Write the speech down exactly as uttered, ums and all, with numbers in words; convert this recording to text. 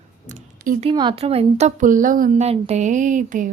ఇది మాత్రం ఎంత పుల్లగా ఉందంటే.